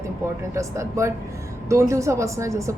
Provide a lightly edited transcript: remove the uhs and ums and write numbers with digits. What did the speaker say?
Important असतात. But 2 दिवसापासून जसं.